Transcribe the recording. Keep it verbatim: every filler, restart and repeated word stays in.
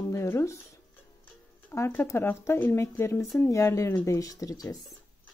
Tamamlıyoruz. Arka tarafta ilmeklerimizin yerlerini değiştireceğiz.